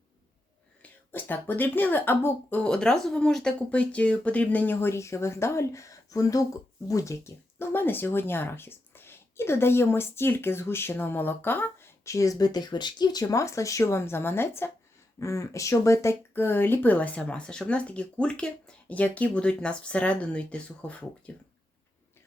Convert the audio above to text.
Ось так подрібнили, або одразу ви можете купити подрібнені горіхи, мигдаль, фундук, будь-які. Ну, в мене сьогодні арахіс. І додаємо стільки згущеного молока, чи збитих вершків, чи масла, що вам заманеться, щоб так ліпилася маса, щоб у нас такі кульки, які будуть у нас всередину йти сухофруктів.